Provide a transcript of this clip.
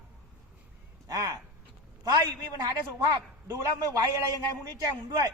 ใครมีปัญหาในสุขภาพดูแล้วไม่ไหวอะไรยังไงพรุ่งนี้แจ้งผมด้วย